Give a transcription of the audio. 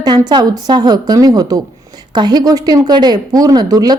त्यांचा उत्साह कमी होतो. काही गोष्टींकडे पूर्ण दुर्लक्ष.